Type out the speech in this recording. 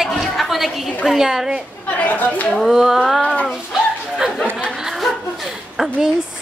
Ako naghihintay. Kunyari. Wow! Amazing.